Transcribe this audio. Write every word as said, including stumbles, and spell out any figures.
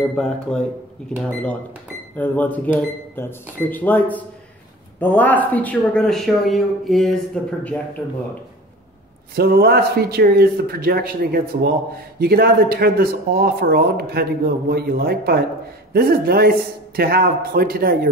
Backlight, you can have it on. And once again, that's switch lights. The last feature we're gonna show you is the projector mode. So the last feature is the projection against the wall. You can either turn this off or on depending on what you like, but this is nice to have pointed at your